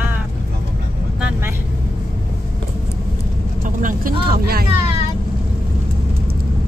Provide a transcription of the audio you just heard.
นั่นไหม เรากำลังขึ้นเขาใหญ่